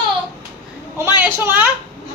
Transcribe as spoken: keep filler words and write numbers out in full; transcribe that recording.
ও মা, এসো মা।